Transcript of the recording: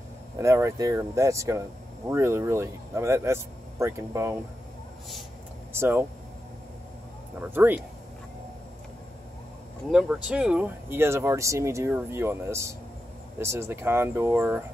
And that right there, that's gonna really, really, I mean, that's breaking bone. So, number three. Number two, you guys have already seen me do a review on this. This is the Condor.